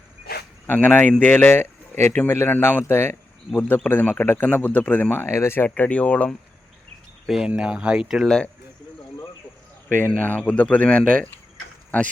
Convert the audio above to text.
അങ്ങനെ ഇന്ത്യയിലെ ഏറ്റവും വലിയ രണ്ടാമത്തെ ബുദ്ധപ്രതിമ, കിടക്കുന്ന ബുദ്ധപ്രതിമ, ഏകദേശം 8 അടിയോളം പിന്നെ ഹൈറ്റുള്ള പിന്നെ ബുദ്ധപ്രതിമേന്റെ ആ.